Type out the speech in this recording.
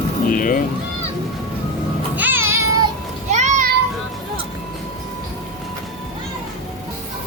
Yun.